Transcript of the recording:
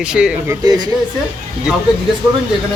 হেঁটে এসে কাউকে জিজ্ঞেস করবেন যে এখানে।